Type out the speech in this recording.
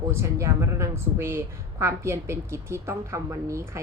Jaññā maraṇaṃ suve. ความเพียรเป็นกิจที่ต้องทำวันนี้ ใคร